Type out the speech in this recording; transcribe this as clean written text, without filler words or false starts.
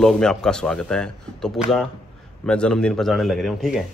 Blog में आपका स्वागत है। तो पूजा, मैं जन्मदिन पर जाने लग रहा हूँ, ठीक है।